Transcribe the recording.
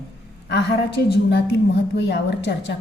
आहाराचे जीवनातील महत्त्व यावर चर्चा.